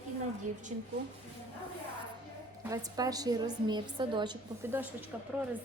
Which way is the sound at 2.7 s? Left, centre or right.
Centre.